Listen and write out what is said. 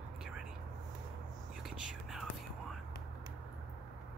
Get ready. You can shoot now if you want.